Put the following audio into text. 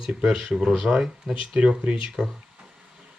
Перший врожай на чотирьох річках.